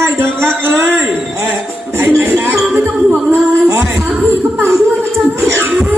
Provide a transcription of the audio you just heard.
ดอกรักเอ้ย เอ้ยไอ้รัก ไม่ต้องห่วงเลย เฮ้ย สามีก็ไปด้วยนะจ๊ะ